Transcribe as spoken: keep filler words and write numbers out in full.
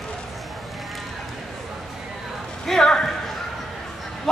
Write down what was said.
Here.